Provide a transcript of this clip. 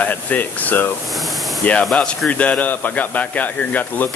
I had fixed. So yeah, about screwed that up. I got back out here and got to look.